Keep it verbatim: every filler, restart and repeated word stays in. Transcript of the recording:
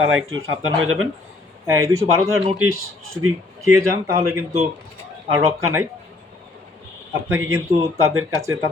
তারা একটু সাবধান হয়ে যাবেন। এই দুইশো বারো ধারা নোটিশ যদি খেয়ে যান তাহলে কিন্তু আর রক্ষা নাই। আপনাকে কিন্তু তাদের কাছে।